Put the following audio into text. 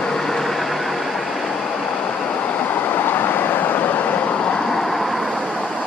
(no speech)